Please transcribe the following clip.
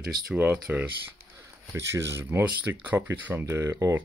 These two authors, which is mostly copied from the old.